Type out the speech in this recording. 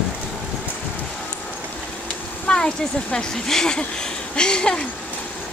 Mei, ist das eine Frechheit.